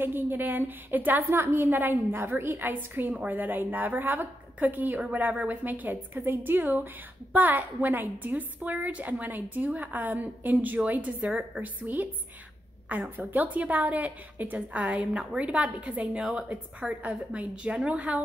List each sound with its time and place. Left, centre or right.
0.0 s a woman's voice: right
1.3 s a woman's voice: right
3.1 s a woman's voice: right